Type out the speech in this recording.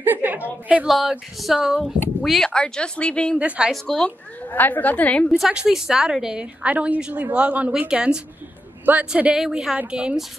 Hey vlog, so we are just leaving this high school. I forgot the name. It's actually Saturday. I don't usually vlog on weekends, but today we had games.